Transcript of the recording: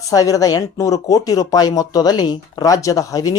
800 ಕೋಟಿ ರೂಪಾಯಿ ಮೊತ್ತದಲ್ಲಿ ರಾಜ್ಯದ 17.